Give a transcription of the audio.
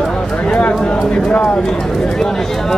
Ragazzi, tutti bravi.